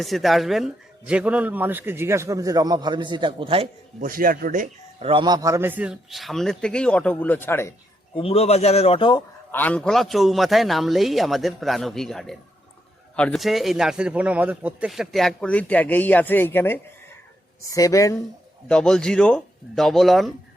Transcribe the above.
ফার্মেসিতে আসবেন, যে কোনো মানুষকে জিজ্ঞাসা করবেন যে রমা ফার্মেসিটা কোথায়, বসিরহাট রোডে। রমা ফার্মেসির সামনের থেকেই অটোগুলো ছাড়ে। কুমড়ো বাজারের অটো আনখোলা চৌমাথায় নামলেই আমাদের প্রাণভি গার্ডেন। আর হচ্ছে এই নার্সারি ফোন আমাদের প্রত্যেকটা ট্যাগ করে দিই, ট্যাগেই আছে এইখানে 70011।